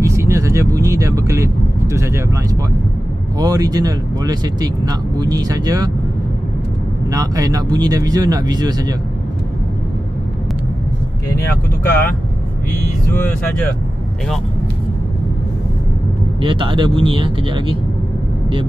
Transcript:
Signal saja bunyi dan berkelip. Itu saja blind spot. Original, boleh setting nak bunyi saja, nak bunyi dan visual, nak visual saja. Okey, ni aku tukar visual saja. Tengok. Dia tak ada bunyi ya, kejap lagi. Dia